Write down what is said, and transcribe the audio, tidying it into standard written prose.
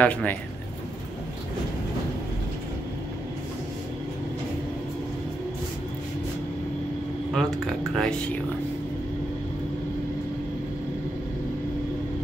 Вот как красиво.